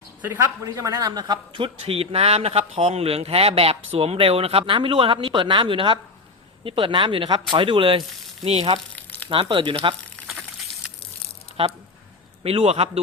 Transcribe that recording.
สวัสดีครับวันนี้จะมาแนะนำนะครับ ชุดฉีดน้ำนะครับ ทองเหลืองแท้แบบสวมเร็วนะครับ น้ำไม่รั่วนะครับ นี่เปิดน้ำอยู่นะครับ นี่เปิดน้ำอยู่นะครับ ขอให้ดูเลย นี่ครับ น้ำเปิดอยู่นะครับ ครับ ไม่รั่วครับดู